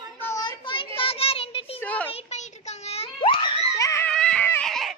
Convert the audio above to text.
இப்போ ஒரு பாயிண்ட்காக ரெண்டு டீமும் வெயிட் பண்ணிட்டு இருக்காங்க.